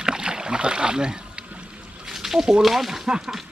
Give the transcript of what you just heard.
มาตักอาบเลย โอ้โห ร้อน